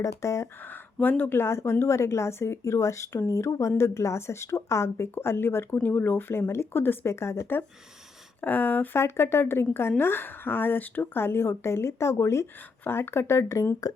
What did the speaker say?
ಬಿಡುತ್ತೆ. ಒಂದು glass, 1.5 glass ಇರುವಷ್ಟು ನೀರು ಒಂದು ಗ್ಲಾಸಷ್ಟು ಆಗಬೇಕು. ಅಲ್ಲಿವರೆಗೂ ನೀವು ಲೋ ಫ್ಲೇಮಲ್ಲಿ ಕುದಿಸ್ಬೇಕಾಗತ್ತೆ. ಫ್ಯಾಟ್ ಕಟ್ಟರ್ ಡ್ರಿಂಕನ್ನು ಆದಷ್ಟು ಖಾಲಿ ಹೊಟ್ಟೆಯಲ್ಲಿ ತಗೊಳ್ಳಿ. Fat cutter drink.